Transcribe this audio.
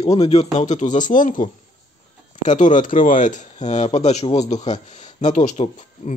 Он идет на вот эту заслонку, которая открывает подачу воздуха на то, чтобы